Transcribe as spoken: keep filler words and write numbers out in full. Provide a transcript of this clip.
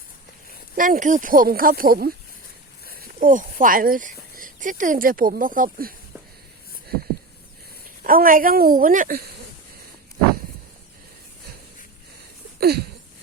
นั่นคือผมครับผม โอ้ฝ่ายมัน ที่ตื่นแต่ผมปะครับ เอาไงก็งูวะเนี่ย